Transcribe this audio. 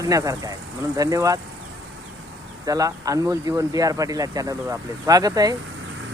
बघण्यासारखं आहे, म्हणून धन्यवाद. चला, अनमोल जीवन BR Patil या चॅनलवर आपले स्वागत आहे.